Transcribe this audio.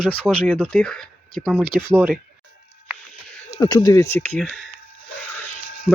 Дуже схожі є до тих, типа мультифлори. А тут дивіться, які.